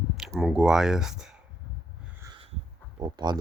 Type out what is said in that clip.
Mgła jest. Opada.